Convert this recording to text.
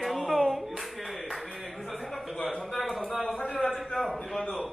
감동. 이렇게 되네. 그래서 생각 뭐야, 전달하고 전달하고 사진 하나 찍자. 우리만도.